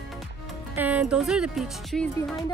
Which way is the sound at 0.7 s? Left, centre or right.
Centre.